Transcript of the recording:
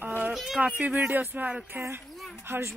और काफ़ी वीडियोस में आ रखे हैं हर्ष।